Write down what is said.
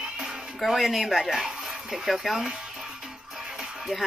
Girl, where your name badge at? Okay, Kyukyung. Your